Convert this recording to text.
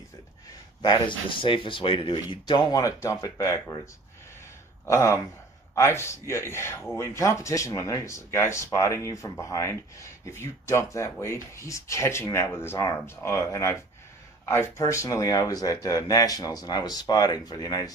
it. That is the safest way to do it. You don't want to dump it backwards. In competition, when there's a guy spotting you from behind, if you dump that weight, he's catching that with his arms. And I've personally, I was at Nationals and I was spotting for the United